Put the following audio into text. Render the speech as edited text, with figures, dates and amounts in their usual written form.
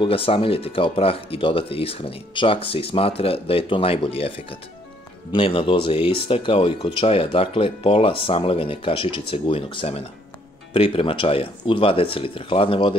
Ga sameljete kao prah i dodate ishrani. Čak se i smatra da je to najbolji efekat. Dnevna doza je ista kao i kod čaja, dakle pola samlevene kašičice gujinog semena. Priprema čaja. U 2 decilitra hladne vode.